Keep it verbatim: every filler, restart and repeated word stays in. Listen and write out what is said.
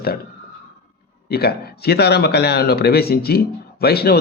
ఇక సీతారామ కళ్యాణంలో ప్రవేశించి వైష్ణవ.